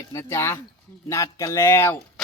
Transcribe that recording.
นะจ๊ะ นัดกันแล้ว